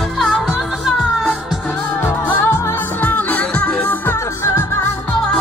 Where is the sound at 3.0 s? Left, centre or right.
Left.